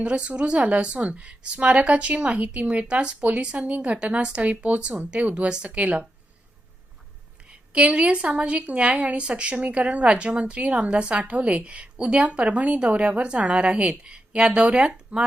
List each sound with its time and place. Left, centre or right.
0.0 s speech: right
7.7 s speech: right